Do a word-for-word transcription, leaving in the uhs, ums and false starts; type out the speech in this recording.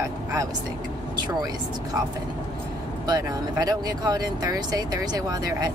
I, I was sick. Troy is coughing. But um, if I don't get called in Thursday, Thursday while they're at